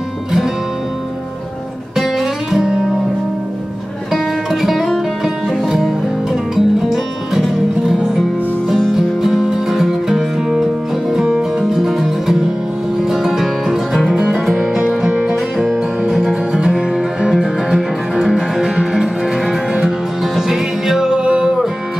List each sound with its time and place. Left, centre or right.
2.0 s music: centre
2.6 s music: right
4.1 s music: centre
15.2 s music: centre
21.1 s music: centre